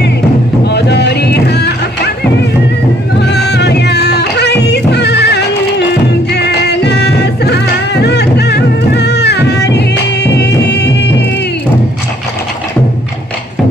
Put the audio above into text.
踊りはるのやはいさんじがさかり。